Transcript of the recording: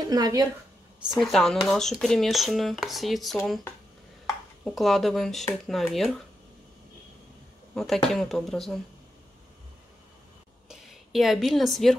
Наверх сметану нашу перемешанную с яйцом. Укладываем все это наверх. Вот таким вот образом. И обильно сверху.